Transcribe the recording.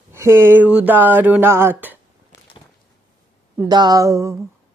হে উদারনাথ, দাও।